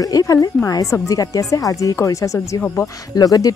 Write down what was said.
এইফালে মায়ে চব্জি কাটি আছে, আজি খৰিচা চব্জি হ'ব লগত।